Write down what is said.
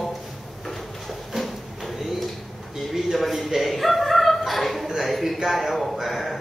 วันนี้กีวีจะมาดีดเพลง ไหนไหนคือใกล้ครับผม